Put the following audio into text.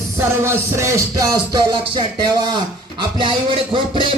सर्वश्रेष्ठ असतो, लक्षात ठेवा. आपल्या आईवर खूप प्रेम.